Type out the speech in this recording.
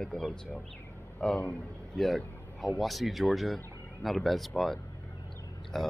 At the hotel. Yeah, Hiwassee, Georgia, not a bad spot.